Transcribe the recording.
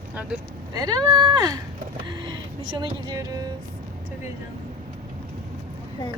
Ha, dur. Merhaba. Nişana gidiyoruz. Çok heyecanlıyım.